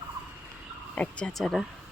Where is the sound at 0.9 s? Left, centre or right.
Centre.